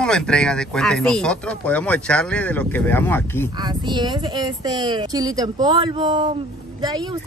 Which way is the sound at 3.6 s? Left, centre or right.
Centre.